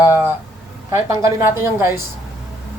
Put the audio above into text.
Kahit tanggalin natin yan guys,